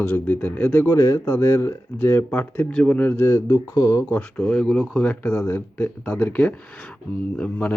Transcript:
মনোযোগ দিতেন। এতে করে তাদের যে পার্থিব জীবনের যে দুঃখ কষ্ট, এগুলো খুব একটা তাদেরকে মানে।